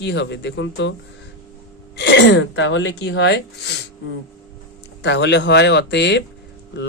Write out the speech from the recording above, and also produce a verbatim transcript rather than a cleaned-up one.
কি হবে দেখুন তো। তাহলে কি হয়? উম, তাহলে হয় অতএব।